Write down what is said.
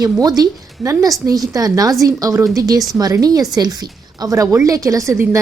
ಮೋದಿ ನನ್ನ ಸ್ನೇಹಿತ ನಾಜೀಮ್ ಅವರೊಂದಿಗೆ ಸ್ಮರಣೀಯ ಸೆಲ್ಫಿ. ಅವರ ಒಳ್ಳೆ ಕೆಲಸದಿಂದ.